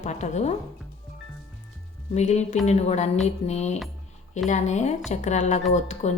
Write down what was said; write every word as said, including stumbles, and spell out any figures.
పట్టదు. మిగిలిన పిండిని కూడా అన్నిటినీ ఇలానే చక్రాల్లాగా ఒత్తుకొని.